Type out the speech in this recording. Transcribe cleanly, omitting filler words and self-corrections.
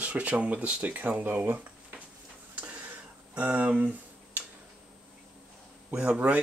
Switch on with the stick held over. We have